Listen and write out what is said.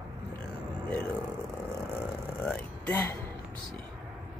A little like that. Let's see.